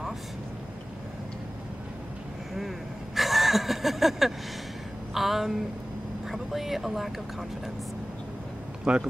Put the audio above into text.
Off? Probably a lack of confidence. Lack of